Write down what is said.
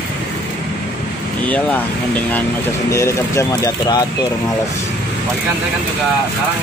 Iyalah, mendingan ojek sendiri, kerja mah diatur-atur, males. Apalagi kan saya kan juga sekarang.